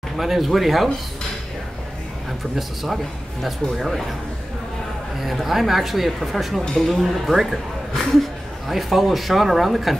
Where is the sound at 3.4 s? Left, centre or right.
Centre.